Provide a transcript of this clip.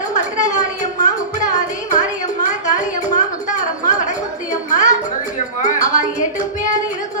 பத்திரகாளியம்மா, முப்புடாதி மாரியம்மா, காளியம்மா, முத்தாரம்மா, வடக்குத்தியம்மா, அவ 8 பேர் இருக்கும்.